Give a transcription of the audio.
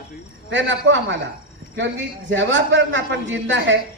ते नको आम्हाला, क्योंकि जेव्हापर्यंत आपण जिंदा है.